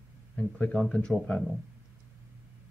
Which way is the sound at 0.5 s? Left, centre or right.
Centre.